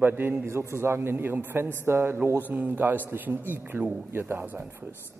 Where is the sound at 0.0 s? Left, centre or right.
Right.